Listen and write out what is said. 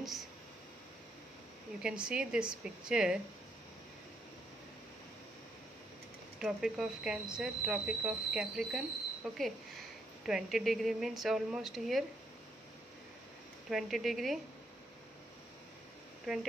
You can see this picture, Tropic of Cancer, Tropic of Capricorn. Okay, 20 degree means almost here 20 degree, 20.